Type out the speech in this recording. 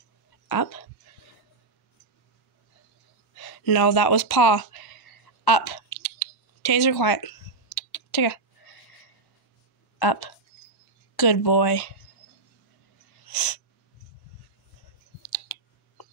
Up. No, that was paw. Up. Taser, quiet. Tigger. Up. Good boy.